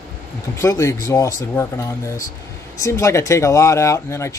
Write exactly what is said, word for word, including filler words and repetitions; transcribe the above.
I'm completely exhausted working on this. Seems like I take a lot out and then I